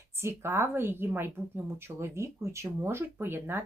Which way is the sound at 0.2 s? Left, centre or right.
Right.